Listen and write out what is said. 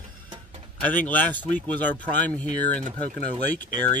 I think last week was our prime here in the Pocono Lake area.